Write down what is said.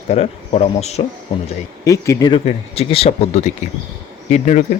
ডাক্তারের পরামর্শ অনুযায়ী। এই কিডনি রোগের চিকিৎসা পদ্ধতি কী? কিডনি রোগের